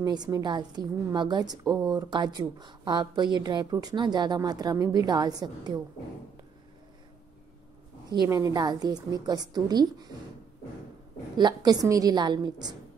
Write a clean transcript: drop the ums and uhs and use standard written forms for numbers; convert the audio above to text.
मैं इसमें डालती हूँ मगज और काजू। आप ये ड्राई फ्रूट्स ना ज़्यादा मात्रा में भी डाल सकते हो। ये मैंने डाल दिया इसमें कश्मीरी लाल मिर्च।